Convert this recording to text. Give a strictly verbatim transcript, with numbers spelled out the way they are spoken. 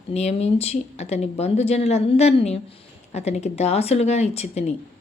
నియమించి అతని బంధుజనులందరినీ అతనికి దాసులుగా ఇచ్చితిని.